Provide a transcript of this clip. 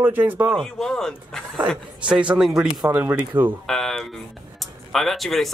James Barr. What do you want? Say something really fun and really cool. I'm actually really excited.